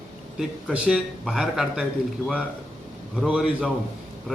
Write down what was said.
ते कसे बाहेर काढता येतील किंवा घरोघरी जाऊन.